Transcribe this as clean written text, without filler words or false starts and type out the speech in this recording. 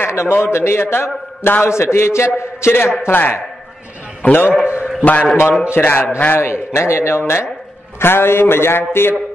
អនុមោទនាទៅដោយសទ្ធាចិត្តជ្រះថ្លា នោះបានបុណ្យច្រើនហើយណាញាតិញោមណា។ ហើយម្យ៉ាងទៀត។